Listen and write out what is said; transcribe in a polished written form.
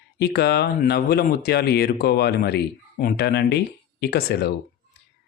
ఇక నవ్వుల ముత్యాలు ఏరుకోవాలి మరి. ఉంటానండి, ఇక సెలవు.